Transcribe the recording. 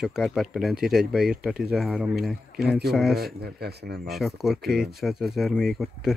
Csak Kárpát-medencét egybeírta 13 millió 900, Hát jó, de persze nem és akkor 200 000 még ott.